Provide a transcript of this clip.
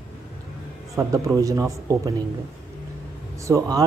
for the provision of opening. So all